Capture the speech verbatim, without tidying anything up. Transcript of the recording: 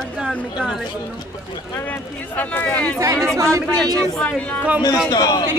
Gone, me gone, let you know. Can you sign this for me, please? Come, come, come.